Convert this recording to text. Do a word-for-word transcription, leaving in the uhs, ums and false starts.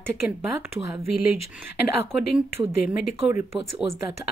Taken back to her village, and according to the medical reports was that.